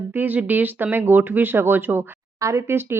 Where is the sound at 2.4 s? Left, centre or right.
Right.